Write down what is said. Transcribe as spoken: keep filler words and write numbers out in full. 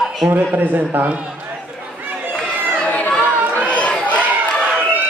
Un reprezentant.